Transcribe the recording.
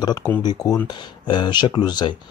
حضراتكم بيكون شكله إزاي.